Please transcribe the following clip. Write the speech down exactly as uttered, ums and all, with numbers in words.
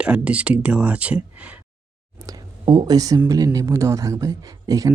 আর district দেওয়া আছে। ও অ্যাসেম্বলির নেমও দেওয়া থাকবে এখানে।